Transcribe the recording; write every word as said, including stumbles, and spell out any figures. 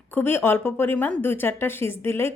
খুবই অল্প পরিমাণ দুই চারটা শীষ দিলেই।